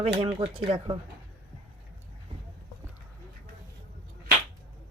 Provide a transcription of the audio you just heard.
হেম করছি দেখো।